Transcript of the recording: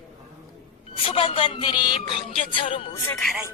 소방관들이 번개처럼 옷을 갈아입.